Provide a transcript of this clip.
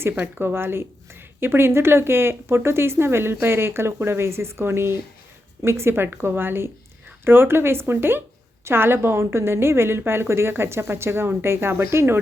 పట్టుకోవాలి. ఇప్పుడు ఇందులోకే పొట్టు తీసిన వెల్లుల్లిపాయ రేకలు కూడా వేసేసుకొని మిక్సీ పట్టుకోవాలి. రోట్లో వేసుకుంటే చాలా బాగుంటుందండి. వెల్లుల్లిపాయలు కొద్దిగా కచ్చా పచ్చగా ఉంటాయి కాబట్టి.